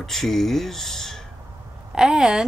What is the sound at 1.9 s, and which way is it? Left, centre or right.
Speech, centre.